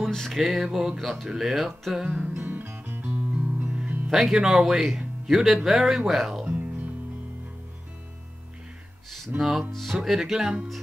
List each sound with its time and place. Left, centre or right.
0.0 s music: centre
0.3 s speech: centre
2.1 s music: right
4.1 s speech: centre
6.4 s music: right
9.4 s speech: centre